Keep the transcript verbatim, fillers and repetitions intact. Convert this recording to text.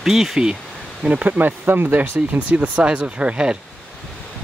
Beefy. I'm gonna put my thumb there so you can see the size of her head.